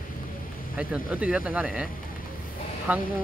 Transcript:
하여튼 어떻게 됐든 간에 한국.